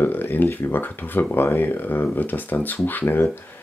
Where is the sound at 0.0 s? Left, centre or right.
Left.